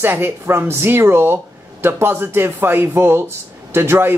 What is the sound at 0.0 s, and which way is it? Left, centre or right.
A man's voice, right.